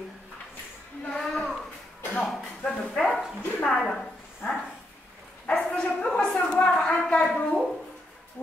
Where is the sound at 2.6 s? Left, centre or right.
Centre.